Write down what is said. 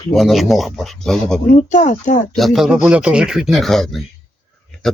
Вона ж мох, правда, бабуля? Ну та. Я тепер, бабуля, теж квітник гарний. Я